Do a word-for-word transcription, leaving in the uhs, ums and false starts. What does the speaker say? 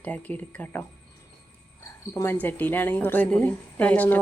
ആക്കി എടുക്കാം കേട്ടോ. അപ്പോൾ മൺചട്ടിയിലാണെങ്കിൽ അപ്പോൾ ഇത് നല്ലോണം.